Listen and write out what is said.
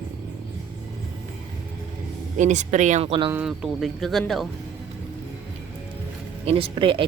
Inisprayan ko ng tubig. Gaganda oh. Inispray ay.